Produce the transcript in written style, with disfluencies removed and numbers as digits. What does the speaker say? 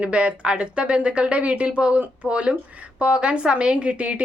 അടുത്ത ബന്ധുക്കളുടെ വീട്ടിൽ പോലും പോകാൻ സമയം കിട്ടിയിട്ടില്ല.